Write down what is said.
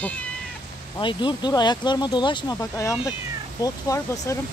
Ay dur dur, ayaklarıma dolaşma bak, ayağımda bot var, basarım.